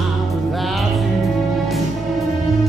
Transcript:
Without you.